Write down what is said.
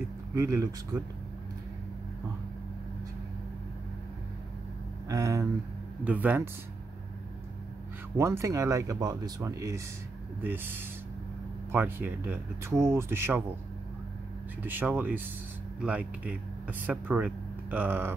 It really looks good. And the vents. One thing I like about this one is this part here, the tools, the shovel. See, the shovel is like a separate